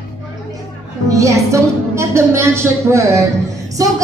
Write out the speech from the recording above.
Yes, don't forget the magic word. So.